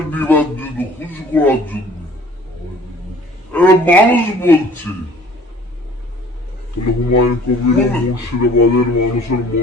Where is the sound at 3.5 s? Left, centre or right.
Centre.